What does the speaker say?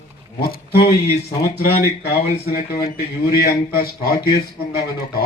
మొత్తం ఈ సంవత్సరానికి కావలసినటువంటి యూరియా అంతా స్టాక్ వేసుకుందామని ఒక.